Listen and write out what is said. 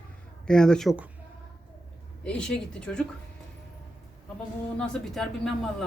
Gene de çok. İşe gitti çocuk. Ama bu nasıl biter bilmem vallahi.